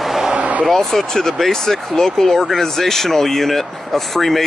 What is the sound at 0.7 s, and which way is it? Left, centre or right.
Speech, centre.